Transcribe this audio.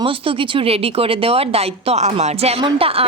সমস্ত কিছু রেডি করে দেওয়ার দায়িত্ব আমার। যেমনটা।